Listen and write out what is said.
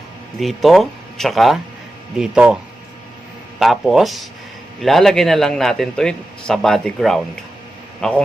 Dito, tsaka dito. Tapos, ilalagay na lang natin to sa body ground. Kung